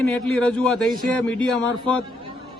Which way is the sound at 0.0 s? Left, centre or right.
Centre.